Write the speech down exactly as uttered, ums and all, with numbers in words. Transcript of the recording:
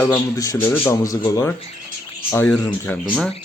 Ben bu dişileri damızlık olarak ayırırım kendime.